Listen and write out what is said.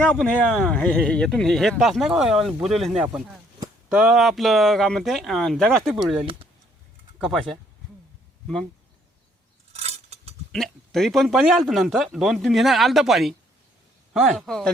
आपण हे हे- हे यातून हे तास नाही का बुजवलेच नाही आपण, तर आपलं काय म्हणते, जगाच ते पिवळी झाली कपाशा. मग नाही तरी पण पाणी आलं नंतर 2-3 दिवसांनी आलं पाणी. होय. हो.